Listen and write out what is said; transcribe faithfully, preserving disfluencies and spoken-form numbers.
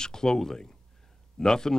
Clothing. Nothing.